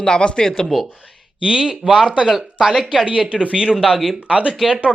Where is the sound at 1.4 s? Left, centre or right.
Right.